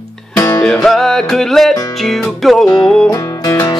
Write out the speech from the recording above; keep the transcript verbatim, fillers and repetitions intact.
If I could let you go.